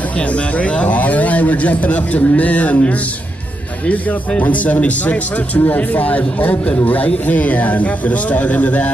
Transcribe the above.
Can't match that. All right, we're jumping up to men's. 176 to 205 open right hand. Gonna start into that.